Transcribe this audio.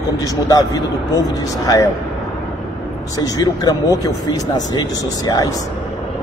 Como diz, mudar a vida do povo de Israel. Vocês viram o clamor que eu fiz nas redes sociais?